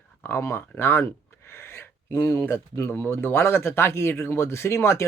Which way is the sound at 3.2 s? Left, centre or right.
Left.